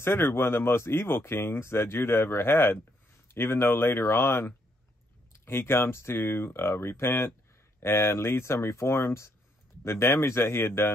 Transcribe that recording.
Considered one of the most evil kings that Judah ever had, even though later on he comes to repent and lead some reforms. The damage that he had done.